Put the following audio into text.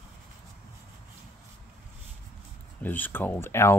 It's called Al.